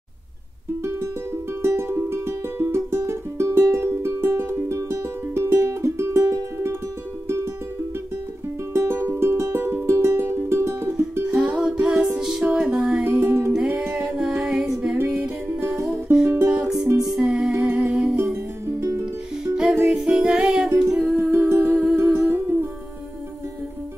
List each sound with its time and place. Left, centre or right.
0.8 s music: right
8.7 s music: right
11.2 s music: centre
13.1 s music: right
13.5 s music: centre
13.9 s humming: centre
15.9 s music: centre
19.4 s music: centre
21.2 s music: right